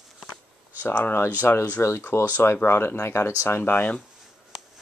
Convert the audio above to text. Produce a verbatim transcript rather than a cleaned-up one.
So I don't know, I just thought it was really cool, so I brought it and I got it signed by him.